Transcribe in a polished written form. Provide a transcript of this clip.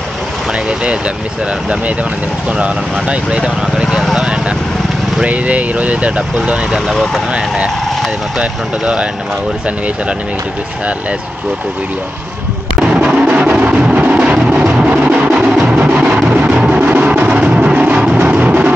మనకైతే జమ్మిస్తారు, జమ్మి అయితే మనం తెంచుకొని రావాలన్నమాట. ఇప్పుడైతే మనం అక్కడికి వెళ్దాం. అండ్ ఇప్పుడైతే ఈరోజు అయితే డప్పులతో అయితే వెళ్ళబోతున్నాం. అండ్ అది మొత్తం ఎట్లుంటుందో అండ్ మా ఊరి సన్నివేశాలన్నీ మీకు చూపిస్తా. Let's go to video.